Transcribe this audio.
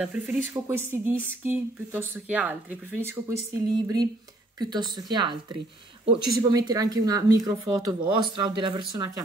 Preferisco questi dischi piuttosto che altri, preferisco questi libri piuttosto che altri. O ci si può mettere anche una microfoto vostra o della persona che